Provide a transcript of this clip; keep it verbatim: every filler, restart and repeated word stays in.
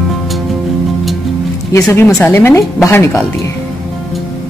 ये सभी मसाले मैंने बाहर निकाल दिए।